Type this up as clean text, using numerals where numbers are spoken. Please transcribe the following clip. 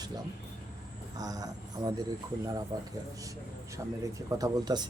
আসলাম। আমাদের এই খুলনার আপাকে সামনে রেখে কথা বলতেছি।